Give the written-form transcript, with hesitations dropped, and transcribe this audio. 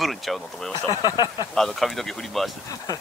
るんちゃうのと思いましたもん。髪の毛振り回して。